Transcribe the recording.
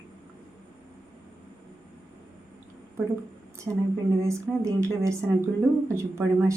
ఇప్పుడు శనగపిండి వేసుకుని దీంట్లో వేరుశనగ గుళ్ళు, కొంచెం పొడి.